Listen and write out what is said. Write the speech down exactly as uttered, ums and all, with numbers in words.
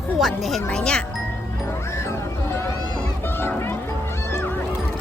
ขวดเนี่ยเห็นไหมเนี่ย